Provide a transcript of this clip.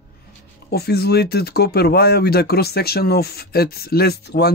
Of isolated copper wire with a cross section of at least 1